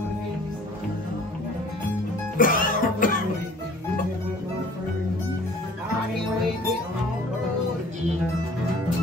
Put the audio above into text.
I can't wait to get on the road again.